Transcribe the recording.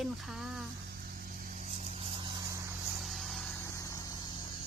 ค่ะ